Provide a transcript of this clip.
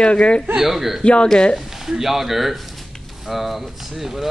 Yogurt. Yogurt. Yogurt. Yogurt. Let's see, what